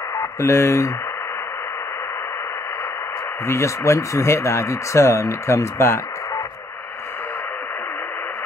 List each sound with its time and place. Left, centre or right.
0.4 s speech: left
3.4 s speech: left